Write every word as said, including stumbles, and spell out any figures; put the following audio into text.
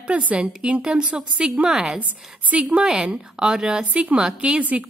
Represent in terms of sigma as sigma n or uh, sigma k is equal.